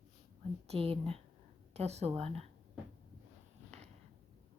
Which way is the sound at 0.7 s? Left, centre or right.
Right.